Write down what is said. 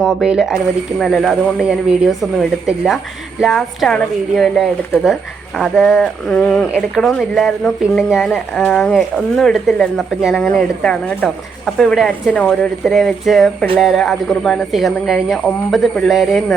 Mobile അനുവദിക്കുന്നല്ലോ, അതുകൊണ്ട് ഞാൻ വീഡിയോസൊന്നും എടുത്തില്ല. ലാസ്റ്റാണ് വീഡിയോ എല്ലാം എടുത്തത്. അത് എടുക്കണമെന്നില്ലായിരുന്നു, പിന്നെ ഞാൻ ഒന്നും എടുത്തില്ലായിരുന്നു. അപ്പം ഞാനങ്ങനെ എടുത്താണ് കേട്ടോ. അപ്പോൾ ഇവിടെ അച്ഛൻ ഓരോരുത്തരെ വെച്ച് പിള്ളേരെ ആദ്യ കുർബാന സ്വീകരണം കഴിഞ്ഞ് 9 പിള്ളേരെ.